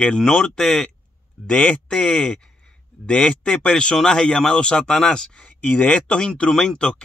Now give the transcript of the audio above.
El norte de este personaje llamado Satanás y de estos instrumentos.